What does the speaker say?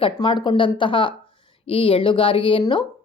Cut ಮಾಡಿಕೊಂಡಂತಹ ಈ ಎಳ್ಳುಗಾರಿಗೆಯನ್ನು.